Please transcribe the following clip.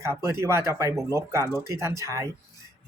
ครับเพื่อที่ว่าจะไปบวกลบกับรถที่ท่านใช้